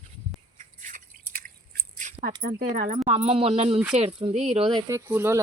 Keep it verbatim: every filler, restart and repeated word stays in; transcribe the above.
పత్తంతా ఏరాల. మా అమ్మ మొన్న నుంచే ఎడుతుంది. ఈ రోజు అయితే కూలోళ్ళు.